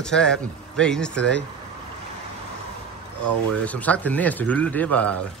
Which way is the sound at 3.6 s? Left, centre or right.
Centre.